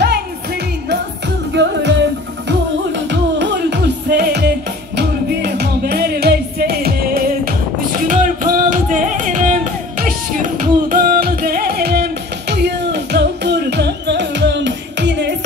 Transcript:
Ben seni nasıl görem? Dur dur dur sene, dur bir haber versene. Üç gün arpalı derem, 5 gün buğdalı derem. Bu yılda burada kalam yine.